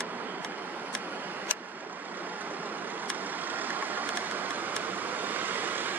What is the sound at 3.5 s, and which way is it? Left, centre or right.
Vehicle, right.